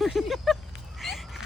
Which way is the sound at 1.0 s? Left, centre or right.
Centre.